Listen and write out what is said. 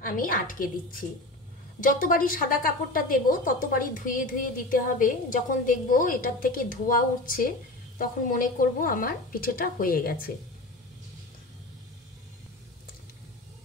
আমি আটকে দিচ্ছি। যতবারই সাদা কাপড়টা দেব ততবারই ধুয়ে ধুয়ে দিতে হবে। যখন দেখব এটার থেকে ধোঁয়া উঠছে তখন মনে করব আমার পিঠেটা হয়ে গেছে।